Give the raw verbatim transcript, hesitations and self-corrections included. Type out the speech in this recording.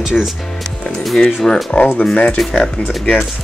And here's where all the magic happens, I guess.